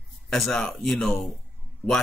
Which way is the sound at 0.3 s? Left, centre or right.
Centre.